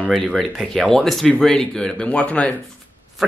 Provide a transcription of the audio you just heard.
I'm really, really picky. I want this to be really good. I've been working on it.